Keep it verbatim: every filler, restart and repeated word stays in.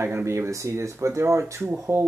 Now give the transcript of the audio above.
Not gonna be able to see this, but there are two holes.